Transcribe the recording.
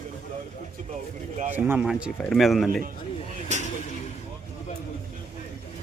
సింహం మంచి ఫైర్ మీద ఉందండి.